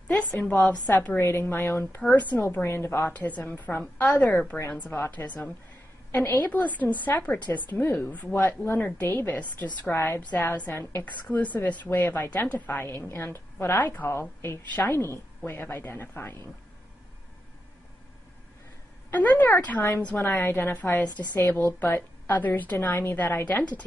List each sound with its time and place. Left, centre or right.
0.2 s a woman's voice: centre
2.0 s speech: centre
3.1 s a woman's voice: centre
19.1 s a woman's voice: left